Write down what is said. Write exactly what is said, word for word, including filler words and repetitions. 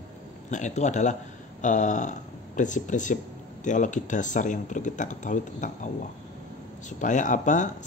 Nah, itu adalah uh, prinsip-prinsip teologi dasar yang perlu kita ketahui tentang Allah. Supaya apa?